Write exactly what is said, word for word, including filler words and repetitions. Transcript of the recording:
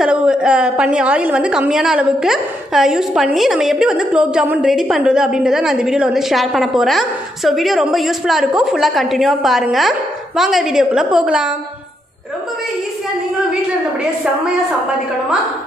செலவு பண்ணி ஆயில் வந்து கம்மியான அளவுக்கு யூஸ் பண்ணி நம்ம எப்படி வந்து குலோப் ஜாமுன் ரெடி பண்ணுறது அப்படின்றத நான் இந்த வீடியோவில் வந்து ஷேர் பண்ண போகிறேன். ஸோ வீடியோ ரொம்ப யூஸ்ஃபுல்லாக இருக்கும், ஃபுல்லாக கண்டினியூவாக பாருங்கள். வாங்க வீடியோக்குள்ளே போகலாம். ரொம்பவே ஈஸியாக நீங்களும் வீட்டில் இருந்தபடியே செம்மையாக சம்பாதிக்கணுமா?